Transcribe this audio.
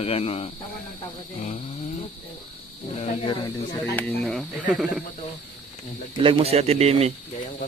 Ano. Tawa ng tawa din. Ah, vlogger na din si Rina. Vlog mo si Ate Demi.